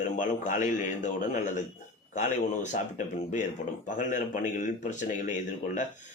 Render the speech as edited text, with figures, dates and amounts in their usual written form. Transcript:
பெரும்பாலும் காலையில் எழுந்தவுடன் அல்லது காலை உணவு சாப்பிட்ட பின்பு ஏற்படும். பகல் நேர பணிகளில் பிரச்சனைகளை எதிர்கொள்ள.